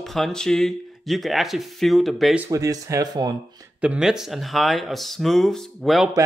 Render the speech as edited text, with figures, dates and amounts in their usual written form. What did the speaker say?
Punchy. You can actually feel the bass with this headphone. The mids and high are smooth, well balanced.